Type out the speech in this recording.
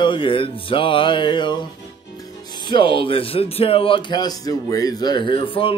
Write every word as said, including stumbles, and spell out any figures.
Exile. So listen tale while castaways are here for.